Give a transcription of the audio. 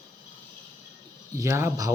या.